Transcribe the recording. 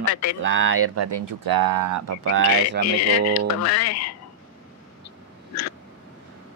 Batin. Lahir batin juga. Bye bye. Assalamualaikum. Bye bye.